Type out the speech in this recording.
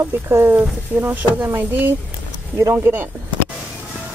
Because if you don't show them ID, you don't get in.